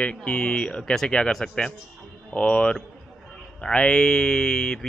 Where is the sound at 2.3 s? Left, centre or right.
Centre.